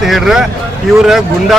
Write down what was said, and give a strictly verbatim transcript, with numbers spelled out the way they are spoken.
ಹೇಳ್ರ ಇವ್ರ ಗುಂಡಾ.